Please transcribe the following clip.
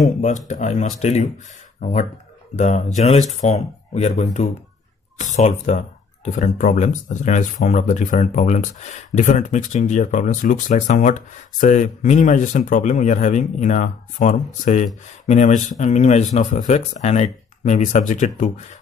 But I must tell you what the generalized form we are going to solve the different problems. The generalized form of the different problems, different mixed integer problems looks like somewhat, say, minimization problem we are having in a form, say minimization of fx, and it may be subjected to